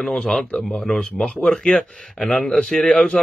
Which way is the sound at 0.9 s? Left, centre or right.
Left.